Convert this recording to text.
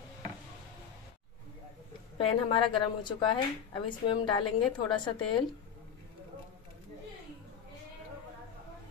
Pan हमारा गर्म हो चुका है। अब इसमें हम डालेंगे थोड़ा सा तेल।